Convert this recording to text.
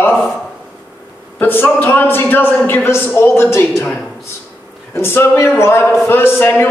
But sometimes he doesn't give us all the details. And so we arrive at 1 Samuel.